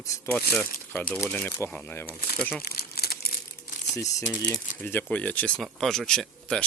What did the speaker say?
Ситуація така доволі непогана, я вам скажу. В цій сім'ї, від якої я, чесно кажучи, теж.